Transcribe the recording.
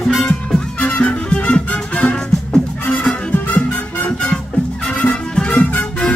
(no speech)